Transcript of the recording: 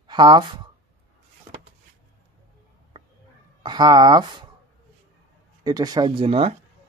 Half half, এটা সাহায্য না।